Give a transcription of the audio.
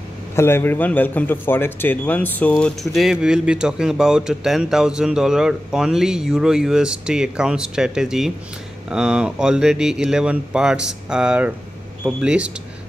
Hello everyone, welcome to Forex Trade One. So today we will be talking about a $10,000 only Euro USD account strategy. Already 11 parts are published.